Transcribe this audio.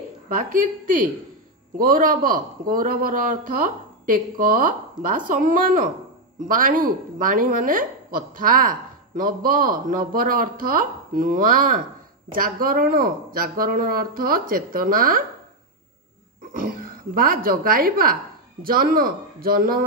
ବା କୀର୍ତ୍ତି। ଗୌରବ, ଗୌରବର ଅର୍ଥ ଟେକ ବା ସମ୍ମାନ। ବାଣୀ, ବାଣୀ ମାନେ କଥା। ନବ, ନବର ଅର୍ଥ ନୂଆ। ଜାଗରଣ, ଜାଗରଣର ଅର୍ଥ ଚେତନା ବା ଜଗାଇବା। ଜନ, ଜନ।